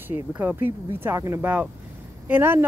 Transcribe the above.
Shit, because people be talking about, and I know.